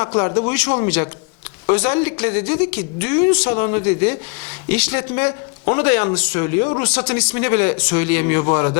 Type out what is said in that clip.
Konaklarda bu iş olmayacak. Özellikle de dedi ki düğün salonu dedi işletme, onu da yanlış söylüyor. Ruhsatın ismini bile söyleyemiyor bu arada.